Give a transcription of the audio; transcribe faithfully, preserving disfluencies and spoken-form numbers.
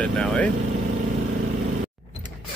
Now, eh?